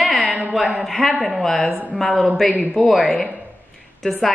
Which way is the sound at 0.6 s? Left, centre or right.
Centre.